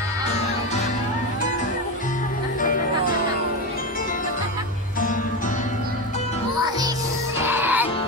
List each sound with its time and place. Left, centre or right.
2.6 s music: left
7.4 s music: centre